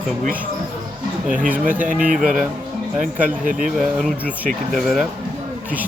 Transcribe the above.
Bu iş. Hizmeti en iyi veren, en kaliteli ve en ucuz şekilde veren kişi.